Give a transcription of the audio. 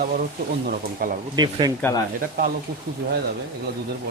আবার হচ্ছে অন্যরকম colour, different colour. এটা কালো কুচকুচি হয়ে যাবে, এগুলো দুধের।